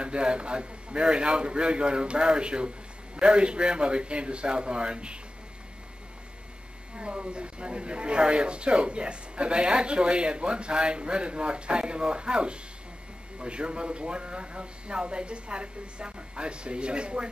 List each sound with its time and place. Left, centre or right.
0.0 s speech: right
7.0 s speech: right